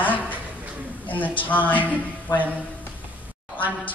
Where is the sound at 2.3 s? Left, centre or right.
Left.